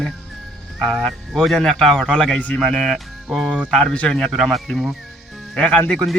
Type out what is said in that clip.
আর ও যেন একটা ফটো লাগাইছি, মানে ও তার বিষয় নিয়ে তোরা মাতিমু। হে কান্দি কুন্দি।